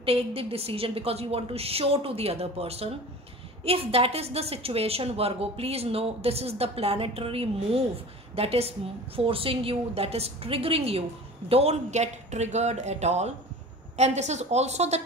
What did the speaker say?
Take the decision because you want to show to the other person. If that is the situation, Virgo, please know this is the planetary move that is forcing you, that is triggering you. Don't get triggered at all. And this is also the